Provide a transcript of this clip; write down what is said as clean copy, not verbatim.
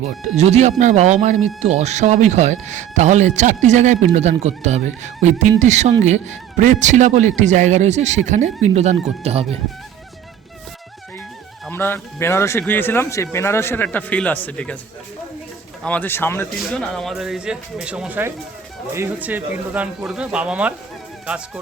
যদি আপনার বাবা মায়ের মৃত্যু অস্বাভাবিক হয় তাহলে 4টি জায়গায় পিণ্ডদান করতে হবে। ওই 3টির সঙ্গে প্রেতশিলা বলে একটি জায়গা রয়েছে, সেখানে পিণ্ডদান করতে হবে। সেই আমরা বেনারসে গিয়েছিলাম, সেই বেনারসের একটা ফিল আসছে, ঠিক আছে। আমাদের সামনে তিনজন আর আমাদের এই যে মেসোমশাই, এই হচ্ছে পিণ্ডদান করবে, বাবা মার কাজ।